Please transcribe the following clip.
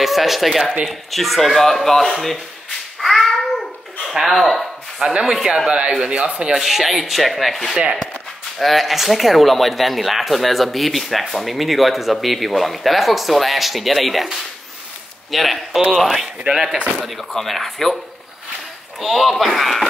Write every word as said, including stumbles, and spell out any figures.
Festegetni, csiszolgatni. Help! Hát nem úgy kell beleülni, azt mondja, hogy segítsek neki, te! Ezt le kell róla majd venni, látod, mert ez a bébiknek van, még mindig rajta ez a bébi valami. Te le fogsz róla esni, gyere ide! Gyere! Oj, ide leteszem addig a kamerát, jó? Hoppá!